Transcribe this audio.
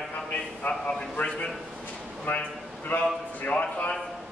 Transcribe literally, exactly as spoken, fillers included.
Company up, up in Brisbane. I mean, developed it for the iPhone.